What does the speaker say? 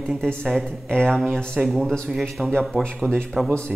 87 é a minha segunda sugestão de aposta que eu deixo para vocês.